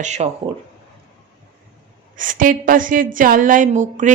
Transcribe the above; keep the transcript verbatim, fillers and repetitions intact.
শহর। স্টেট বাসের জানলায় মুখ।